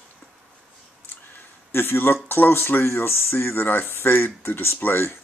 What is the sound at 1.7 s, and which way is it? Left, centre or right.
Speech, left.